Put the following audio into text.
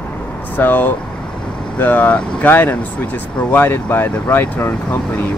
So the guidance which is provided by the RighTurn company